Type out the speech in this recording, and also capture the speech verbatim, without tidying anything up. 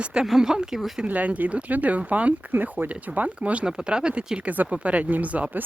Система банків у Фінляндії. Тут люди в банк не ходять. В банк можна потрапити тільки за попереднім записом.